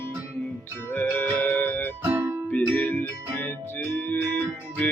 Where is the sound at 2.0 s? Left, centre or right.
Right.